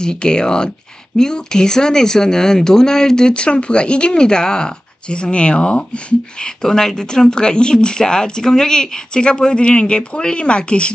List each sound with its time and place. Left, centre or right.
0.0 s speech: centre
6.6 s speech: centre